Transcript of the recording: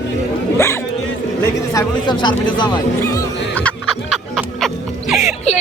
লেগেছে সাইফুল ইসলাম শারমিনের জামাই।